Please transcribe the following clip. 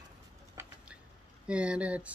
And it's